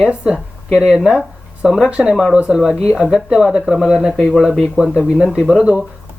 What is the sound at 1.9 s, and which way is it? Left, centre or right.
Speech, centre.